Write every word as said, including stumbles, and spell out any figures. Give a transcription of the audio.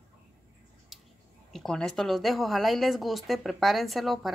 Y con esto los dejo. Ojalá y les guste. Prepárenselo para